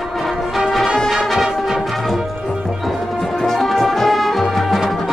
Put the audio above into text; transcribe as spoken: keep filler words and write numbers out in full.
(no speech)